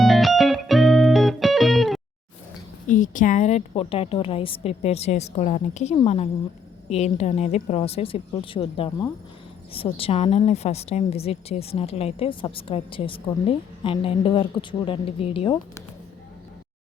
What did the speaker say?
ఈ carrot potato rice prepare చేసుకోవడానికి మనం ఏంటనేది ప్రాసెస్ ఇప్పుడు చూద్దాము. సో ఛానల్ని first time visit చేసినట్లయితే సబ్స్క్రైబ్ చేసుకోండి అండ్ ఎండ్ వరకు చూడండి వీడియో.